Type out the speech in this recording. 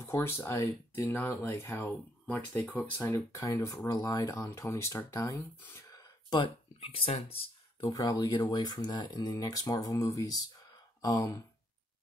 Of course, I did not like how much they kind of relied on Tony Stark dying, but makes sense. They'll probably get away from that in the next Marvel movies.